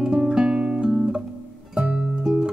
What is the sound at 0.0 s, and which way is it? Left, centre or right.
Music, centre.